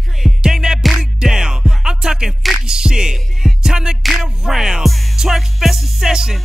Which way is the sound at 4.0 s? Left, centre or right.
Centre.